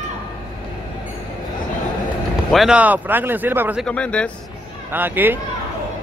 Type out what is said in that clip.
Bueno, Franklin Silva, Francisco Méndez. Están aquí.